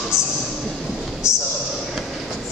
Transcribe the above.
Sawa.